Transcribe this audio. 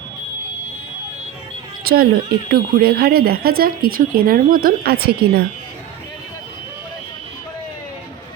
চলো একটু ঘুরে ঘাড়ে দেখা যাক কিছু কেনার মতন আছে কিনা।